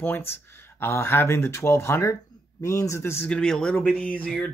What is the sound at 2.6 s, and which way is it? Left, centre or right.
Speech, left.